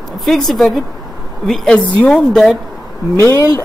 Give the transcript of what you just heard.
Fixed effect, we assume that male